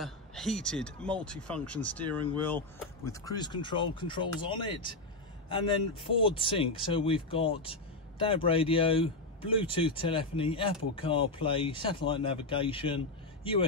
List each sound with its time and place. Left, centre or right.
0.0 s speech: centre